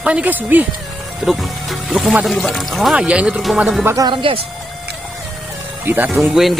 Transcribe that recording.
Apa ini guys? Wih, truk pemadam kebakaran. Oh ya, ini truk pemadam kebakaran guys. Kita tungguin.